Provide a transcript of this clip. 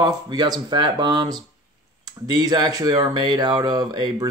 Off, we got some fat bombs. These actually are made out of a